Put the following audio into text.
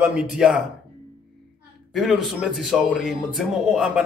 Vhamidiani. Bivhili ri sumbedzisa uri Mudzimu u amba.